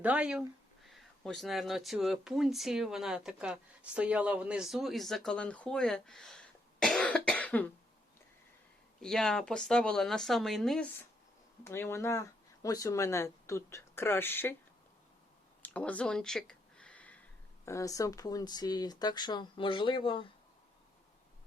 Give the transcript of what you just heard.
Ось, мабуть, цю опунцію, вона така стояла внизу із-за каланхоя. Я поставила на самий низ, і вона ось у мене тут кращий вазончик з опунції. Так що, можливо,